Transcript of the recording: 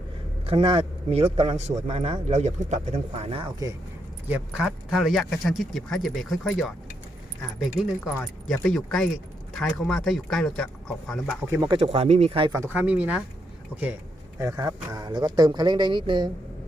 ข้างหน้ามีรถกำลังสวนมานะ เราอย่าเพิ่งตัดไปทางขวานะโอเคเหยียบคลัตช์ถ้าระยะกระชั้นชิดเหยียบคลัตช์เหยียบเบรกค่อยๆหยอด เบรกนิดนึงก่อน อย่าไปอยู่ใกล้ท้ายเขามากถ้าอยู่ใกล้เราจะออกขวาลำบากโอเคมองกระจกขวาไม่มีใครฝั่งตรงข้ามไม่มีนะโอเคไปแล้วครับแล้วก็เติมคันเร่งได้นิดนึง